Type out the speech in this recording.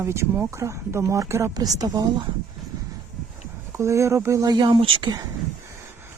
Навіть мокра, до маркера приставала, коли я робила ямочки.